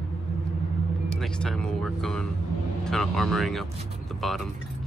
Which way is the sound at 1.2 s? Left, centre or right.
Centre.